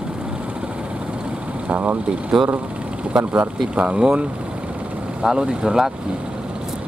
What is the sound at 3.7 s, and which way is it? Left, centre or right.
Speech, right.